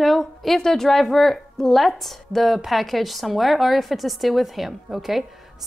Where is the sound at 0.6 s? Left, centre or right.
Centre.